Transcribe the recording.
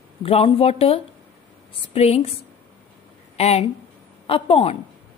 Groundwater, springs and a pond.